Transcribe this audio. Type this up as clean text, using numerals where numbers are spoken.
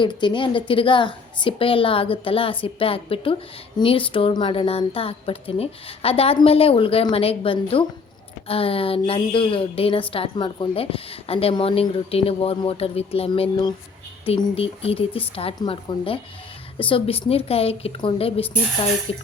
ಇಡ್ತೀನಿ. ಅಂದರೆ ತಿರ್ಗಾ ಸಿಪ್ಪೆ ಎಲ್ಲ ಆಗುತ್ತಲ್ಲ, ಆ ಸಿಪ್ಪೆ ಹಾಕ್ಬಿಟ್ಟು ನೀರು ಸ್ಟೋರ್ ಮಾಡೋಣ ಅಂತ ಹಾಕ್ಬಿಡ್ತೀನಿ. ಅದಾದಮೇಲೆ ಒಳಗಡೆ ಮನೆಗೆ ಬಂದು ನಂದು ಡೇನ ಸ್ಟಾರ್ಟ್ ಮಾಡಿಕೊಂಡೆ. ಅಂದರೆ morning routine, warm water with lemon, ತಿಂಡಿ, ಈ ರೀತಿ ಸ್ಟಾರ್ಟ್ ಮಾಡಿಕೊಂಡೆ. ಸೊ ಬಿಸಿನೀರು ಕಾಯಕ್ಕೆ ಇಟ್ಕೊಂಡೆ. ಬಿಸಿನೀರು ಕಾಯಕ್ಕೆ.